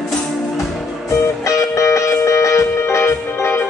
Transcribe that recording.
(no speech)